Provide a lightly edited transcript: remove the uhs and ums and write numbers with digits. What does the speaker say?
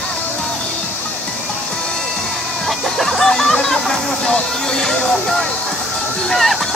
いい感じに決まってますよ。いいよいいよいいよ。